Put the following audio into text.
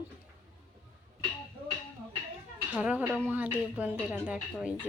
হর হর মহাদেব বন্ধুরা, দেখো এই যে।